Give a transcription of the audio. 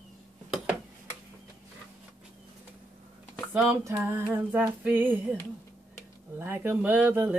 Sometimes I feel like a motherless.